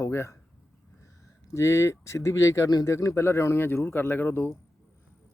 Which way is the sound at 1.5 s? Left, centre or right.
Left.